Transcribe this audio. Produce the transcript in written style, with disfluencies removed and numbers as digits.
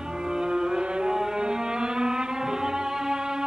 (no speech)